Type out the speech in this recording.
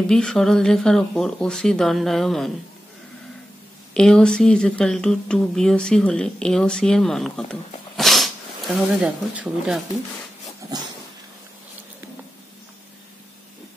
AB সরলরেখার ওপর OC দণ্ডায়মান। AOC is equal to 2 BOC হলে এওসি এর মান কত? তাহলে দেখো ছবিটা আঁকি।